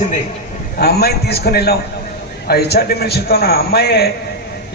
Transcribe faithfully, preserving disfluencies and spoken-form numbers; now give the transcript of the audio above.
ఆ అమ్మాయిని తీసుకుని వెళ్ళాం. ఆ హెచ్ఆర్డి మినిస్టర్తో ఆ అమ్మాయే.